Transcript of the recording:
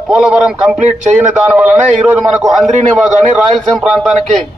Polavaram complete చేయని దాని వల్లనే ఈ రోజు మనకు హంద్రీనీవా గానీ రాయలసీమ ప్రాంతానికి.